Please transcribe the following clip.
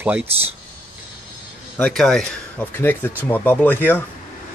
Plates. Okay, I've connected to my bubbler here.